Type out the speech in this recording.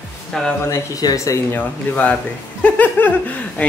Tsaka ko na i-share sa inyo, di ba ate?